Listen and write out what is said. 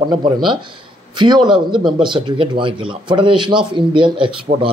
பண்ண போகிறேன்னா ஃபியோவில் வந்து மெம்பர் சர்டிஃபிகேட் வாங்கிக்கலாம். Federation of Indian export.